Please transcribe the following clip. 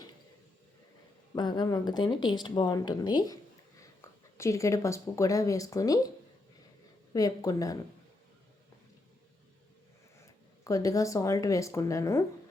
బాగా మగ్గితేనే టేస్ట్ బాగుంటుంది. చిటికెడు పసుపు కూడా వేసుకుని వేపుకున్నాను. కొద్దిగా సాల్ట్ వేసుకున్నాను.